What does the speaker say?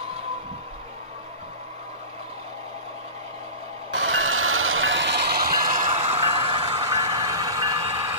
(no speech)